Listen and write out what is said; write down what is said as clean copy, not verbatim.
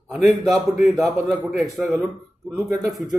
अनेक 10 पटी, 10-15 कोटी एक्स्ट्रा घालून to look at the future.